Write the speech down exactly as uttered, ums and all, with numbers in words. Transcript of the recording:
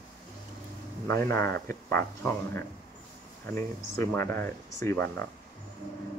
น้อยนาเพชรปากช่องนะฮะ อันนี้ซื้อมาได้สี่วันแล้ว